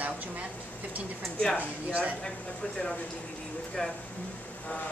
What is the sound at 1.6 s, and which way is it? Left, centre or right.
Speech, right.